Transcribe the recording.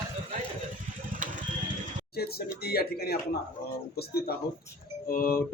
पंचायत समिती या ठिकाणी आपण उपस्थित आहोत.